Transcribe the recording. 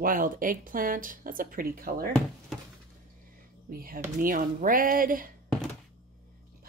Wild eggplant, that's a pretty color. We have neon red,